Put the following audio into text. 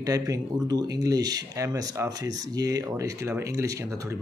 Typing Urdu, English, MS Office ये, और इसके अलावा इंग्लिश के अंदर थोड़ी।